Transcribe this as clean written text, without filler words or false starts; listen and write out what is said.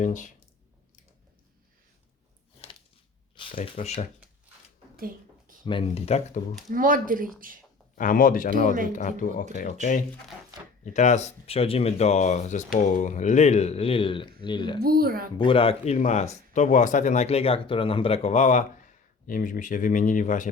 Tutaj proszę. Dzięki. Mendy, tak? To był. Modric. A, Modric, a na odwrót. Tu Mendy, A tu, okej. I teraz przechodzimy do zespołu Lille, Lille, Lille. Burak. Burak, Yilmaz. To była ostatnia naklejka, która nam brakowała. I myśmy się wymienili właśnie.